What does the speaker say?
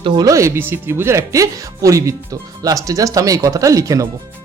হলো এবিসি ত্রিভুজের একটি পরিবৃত্ত। লাস্টে জাস্ট আমি এই কথাটা লিখে নেব।